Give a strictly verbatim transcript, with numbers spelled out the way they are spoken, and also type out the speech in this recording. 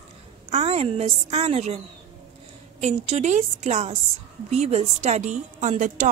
I am Miss Anarin. In today's class, we will study on the topic.